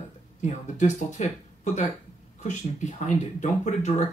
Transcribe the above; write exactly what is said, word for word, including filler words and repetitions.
You know, the distal tip, put that cushion behind it. Don't put it directly.